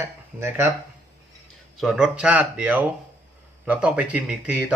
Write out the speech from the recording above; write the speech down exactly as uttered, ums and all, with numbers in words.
นะครับ ส่วนรสชาติเดี๋ยว เราต้องไปชิมอีกที